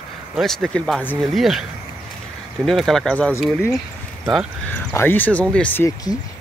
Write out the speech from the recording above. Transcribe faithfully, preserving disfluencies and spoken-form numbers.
Antes daquele barzinho ali, ó. Entendeu? Naquela casa azul ali, tá? Aí vocês vão descer aqui.